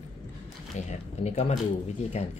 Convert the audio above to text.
นี่ฮะอันนี้ก็มาดูวิธีการ